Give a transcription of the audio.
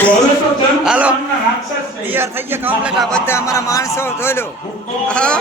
હાલો, તૈયાર થઈ ગયા કમ્પ્લીટ. આ બધા અમારા માણસો જોઈ લો. હા.